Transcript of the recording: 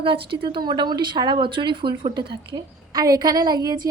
গাছটিতে তো মোটামুটি সারা বছরই ফুল ফুটে থাকে। আর এখানে লাগিয়েছি।